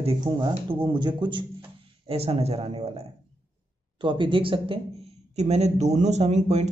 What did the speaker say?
देखूंगा तो वो मुझे कुछ ऐसा नज़र आने वाला है। तो आप ये देख सकते हैं कि मैंने दोनों समिंग पॉइंट।